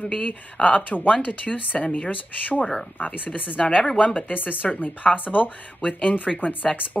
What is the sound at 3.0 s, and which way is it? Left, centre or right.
Speech, left.